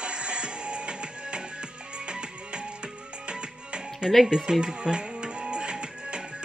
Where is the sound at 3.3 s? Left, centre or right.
Right.